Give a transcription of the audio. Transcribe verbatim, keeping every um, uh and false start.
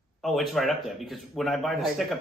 Oh, it's right up there because when I buy the stick up.